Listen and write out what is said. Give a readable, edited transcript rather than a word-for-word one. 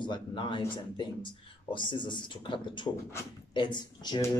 Like knives and things or scissors to cut the tulle. It's just